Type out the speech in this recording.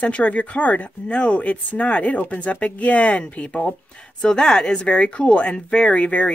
Center of your card. No, it's not. It opens up again, people. So that is very cool and very, very